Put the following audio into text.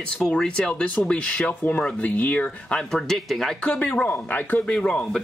Hits full retail, this will be shelf warmer of the year. I'm predicting. I could be wrong. I could be wrong, but